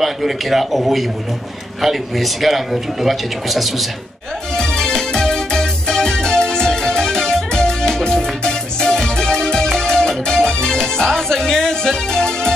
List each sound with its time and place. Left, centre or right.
0.0 s a man's voice: centre
4.6 s music: centre